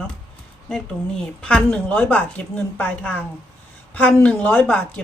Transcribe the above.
ในตรงนี้1,100 บาทเก็บเงินปลายทาง 1,100 บาทเก็บ